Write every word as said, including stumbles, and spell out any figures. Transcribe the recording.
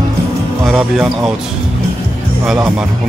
Arabian Out Al Amar.